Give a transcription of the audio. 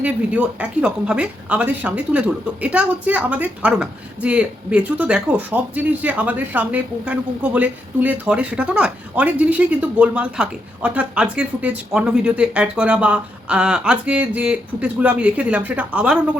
Video একই রকমভাবে আমাদের সামনে তুলে ধরলো। তো এটা হচ্ছে আমাদের ধারণা যে বেচু তো দেখো সব জিনিস যে আমাদের সামনে পুঙ্খানুপুঙ্খ বলে তুলে ধরে সেটা তো নয়, অনেক জিনিসেই কিন্তু গোলমাল থাকে। অর্থাৎ আজকের ফুটেজ অন্য ভিডিওতে অ্যাড করা বা আজকে যে ফুটেজগুলো আমি রেখে দিলাম সেটা আবার অন্য।